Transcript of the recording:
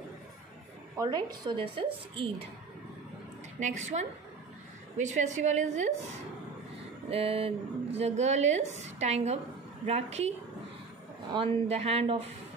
Alright, so this is Eid. Next one, which festival is this? The girl is tying up Rakhi on the hand of